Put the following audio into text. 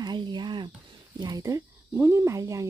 말리앙. 이 아이들 무늬 말리앙.